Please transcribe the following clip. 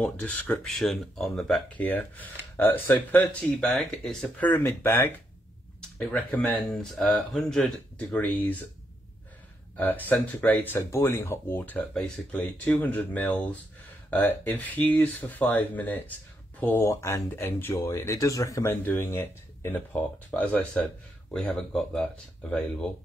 Description on the back here. So per tea bag, it's a pyramid bag. It recommends 100 degrees centigrade, so boiling hot water basically, 200 mils, infuse for 5 minutes, pour and enjoy. And it does recommend doing it in a pot, but as I said, we haven't got that available.